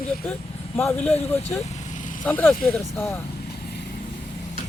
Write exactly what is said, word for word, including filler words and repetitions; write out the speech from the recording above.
చెప్పి మా విలేజ్కి వచ్చి సంతకాలు స్వీకరిస్తా.